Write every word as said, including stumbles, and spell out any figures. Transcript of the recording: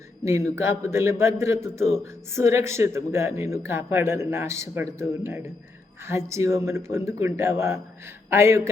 నేను కాపుదల భద్రతతో సురక్షితముగా నేను కాపాడాలని ఆశపడుతూ ఉన్నాడు. ఆ జీవమును పొందుకుంటావా? ఆ యొక్క.